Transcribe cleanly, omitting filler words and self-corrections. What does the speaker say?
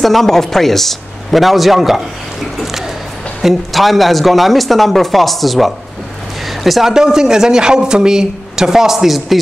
A number of prayers when I was younger. In time that has gone, I missed a number of fasts as well. He said, I don't think there's any hope for me to fast these